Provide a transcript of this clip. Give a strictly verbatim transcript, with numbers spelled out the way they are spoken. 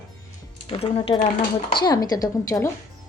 যতক্ষণ ওটা রান্না হচ্ছে আমি ততক্ষণ চলো।